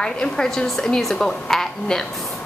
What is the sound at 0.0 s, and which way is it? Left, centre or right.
A woman's voice, centre.